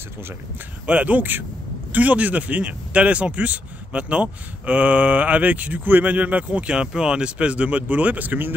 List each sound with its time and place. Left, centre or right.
0.8 s speech: right